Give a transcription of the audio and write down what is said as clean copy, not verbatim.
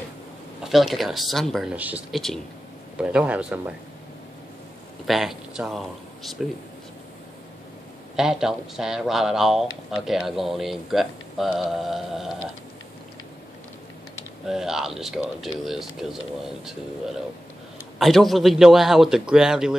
I feel like I got a sunburn that's just itching, but I don't have a sunburn. In fact, it's all smooth. That don't sound right at all. Okay, I'm going in. I'm just going to do this because I want to. I don't really know how the gravity.